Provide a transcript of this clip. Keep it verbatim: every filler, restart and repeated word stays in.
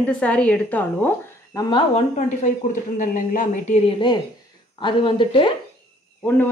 ரெண்டு சாரீ எடுத்தாலும் நம்ம one twenty five கொடுத்துட்டு இருந்தோம் இல்லைங்களா மெட்டீரியலு, அது வந்துட்டு ஒன்று.